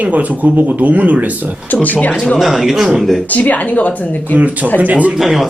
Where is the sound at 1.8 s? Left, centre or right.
Left.